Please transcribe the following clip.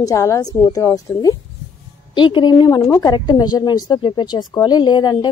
చాలా స్మూత్గా వస్తుంది. ఈ క్రీమ్ని మనము కరెక్ట్ మెజర్మెంట్స్తో ప్రిపేర్ చేసుకోవాలి, లేదంటే